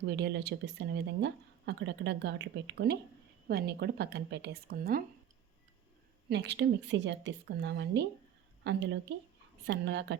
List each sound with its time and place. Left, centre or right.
0.0 s speech: right
6.2 s speech: right